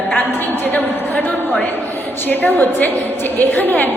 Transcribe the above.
তান্ত্রিক যেটা উদ্ঘাটন করেন সেটা হচ্ছে যে এখানে।